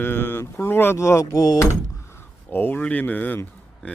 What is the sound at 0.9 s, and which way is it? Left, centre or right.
Speech, left.